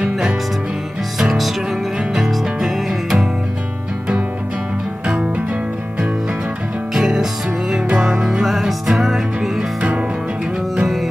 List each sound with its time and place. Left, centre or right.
1.1 s music: centre
5.0 s music: centre
6.9 s music: centre
9.8 s music: right
10.8 s music: centre